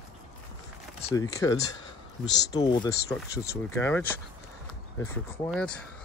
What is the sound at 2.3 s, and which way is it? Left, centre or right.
Speech, left.